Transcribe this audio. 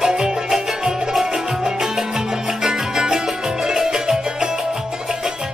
(no speech)